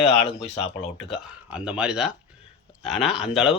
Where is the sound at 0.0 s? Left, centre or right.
Left.